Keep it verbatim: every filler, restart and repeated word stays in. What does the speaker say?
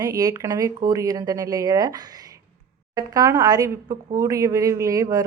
ஏற்கனவே கூறியிருந்த நிலையில் இதற்கான அறிவிப்பு கூடிய விரைவிலேயே வரும்.